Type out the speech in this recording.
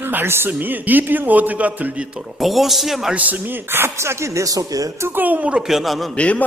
말씀이 리빙 워드가 들리도록, 로고스의 말씀이 갑자기 내 속에 뜨거움으로 변하는 레마.